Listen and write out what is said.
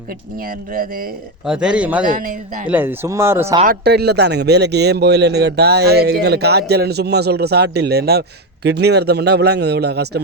கிட்னின்றது அது தெரியும் அது. இதுதான். இல்லை, இது சும்மா ஒரு சாட்டு இல்லை தானுங்க. வேலைக்கு ஏன் போயிலன்னு கேட்டால் எங்களை காய்ச்சல்னு சும்மா சொல்கிற சாட்டு இல்லை. ஏன்னா கிட்னி வருத்தம்னா விளாங்குது இவ்வளோ கஷ்டம்.